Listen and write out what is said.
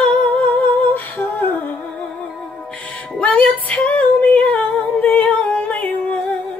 When you tell me I'm the only one.